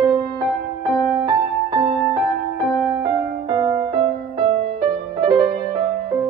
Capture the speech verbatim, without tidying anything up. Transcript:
(no speech)